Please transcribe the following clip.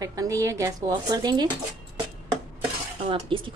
बन गई है, गैस को ऑफ कर देंगे। और आप इसकी।